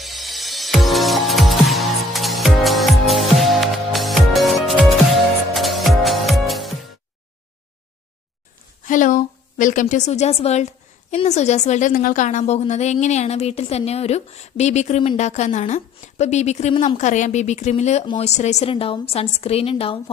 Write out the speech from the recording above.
Hello, welcome to Suja's world. ഇന്ന് സുജാസ് വേൾഡിൽ നിങ്ങൾ കാണാൻ പോകുന്നത് എങ്ങനെയാണ് വീട്ടിൽ തന്നെ ഒരു BB cream ഉണ്ടാക്കാമെന്നാണ്. അപ്പോൾ BB cream നമുക്കറിയാം, BB ക്രീമിൽ moisturiser ഉണ്ടാവും, സൺസ്ക്രീൻ ഉണ്ടാവും,